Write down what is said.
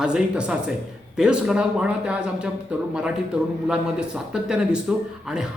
आजही तसाच आहे. तेच लढाऊपणा त्या आज आमच्या मराठी तरुण मुलांमध्ये सातत्याने दिसतो आणि.